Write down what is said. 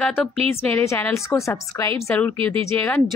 तो प्लीज़ मेरे चैनल्स को सब्सक्राइब ज़रूर कर दीजिएगा।